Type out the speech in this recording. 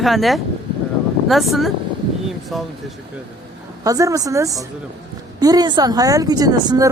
Efendi. Merhaba. Nasılsınız? İyiyim, sağ olun, teşekkür ederim. Hazır mısınız? Hazırım. Bir insan hayal gücünün sınırlı